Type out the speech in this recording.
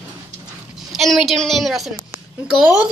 And then we didn't name the rest of them. Gold.